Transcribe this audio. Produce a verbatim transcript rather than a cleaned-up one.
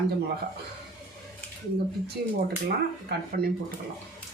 காஞ்ச மிளகா இங்கே பிச்சியும் போட்டுக்கலாம், கட் பண்ணியும் போட்டுக்கலாம்.